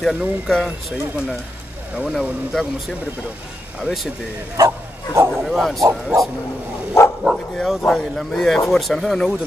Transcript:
Nunca, seguir con la buena voluntad como siempre, pero a veces te rebalsa, a veces no te queda otra que la medida de fuerza. A nosotros nos gusta.